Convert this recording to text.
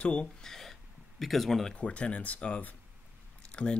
Tool, because one of the core tenets of